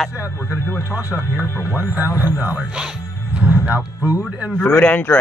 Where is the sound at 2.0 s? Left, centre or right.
Right.